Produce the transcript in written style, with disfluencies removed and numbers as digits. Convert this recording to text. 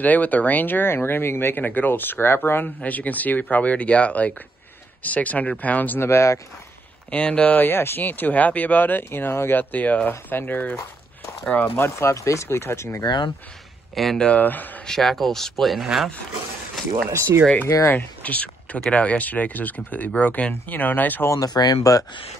Today with the Ranger, and we're gonna be making a good old scrap run. As you can see, we probably already got like 600 pounds in the back. And yeah, she ain't too happy about it. You know, I got the fender or mud flaps basically touching the ground, and shackle split in half. If you want to see right here, I just took it out yesterday because it was completely broken. You know, nice hole in the frame, but